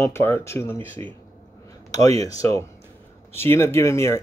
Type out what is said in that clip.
Part two, let me see. Oh yeah, so she ended up giving me her